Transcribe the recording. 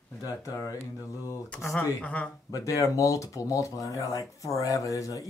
That are in the little kusti. But they are multiple, multiple, and they're like forever. They're like.